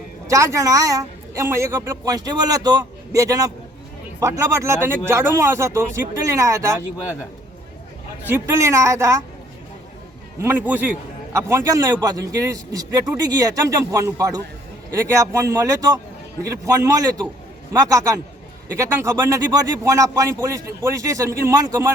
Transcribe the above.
ચાર જણા આયા, એમાં એક પેલો કોન્સ્ટેબલ હતો, બે જણા પતલા પતલા હતા અને એક જાડો માણસ હતો. શિફ્ટ લઈને આવ્યા હતા. શિફ્ટ લઈને આવ્યા હતા. મને પૂછ્યું, આ ફોન કેમ નહીં ઉપાડતો? મેં કીધું, ડિસ્પ્લે તૂટી ગઈ છે, ચમ ચમ ફોન ઉપાડું? એટલે કે આ ફોન મળે તો? મેં કીધું, ફોન મળે તો મારા કાકાને. એ કે તને ખબર નથી પડતી ફોન આપવાની પોલીસ સ્ટેશન? મેં કીધું મન.